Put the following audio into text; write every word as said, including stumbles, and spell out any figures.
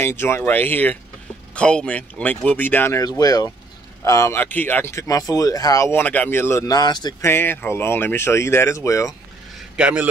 Joint right here, Coleman. Link will be down there as well. Um, I keep I can cook my food how I want. I got me a little non-stick pan. Hold on, let me show you that as well. Got me a little